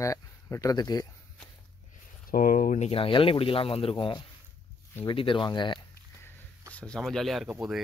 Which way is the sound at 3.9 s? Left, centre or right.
Left.